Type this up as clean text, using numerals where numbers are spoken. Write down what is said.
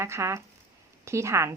นะคะ ที่ฐาน